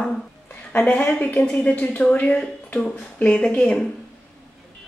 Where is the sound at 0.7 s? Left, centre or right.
Left.